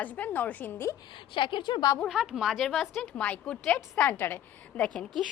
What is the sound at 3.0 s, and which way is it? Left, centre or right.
Speech, left.